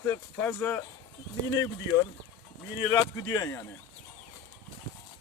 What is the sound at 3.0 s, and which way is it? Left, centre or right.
Speech, left.